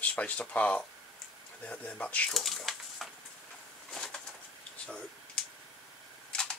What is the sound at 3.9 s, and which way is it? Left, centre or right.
Bird, centre.